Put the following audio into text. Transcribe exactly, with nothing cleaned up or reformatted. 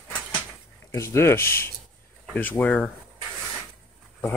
is this is where the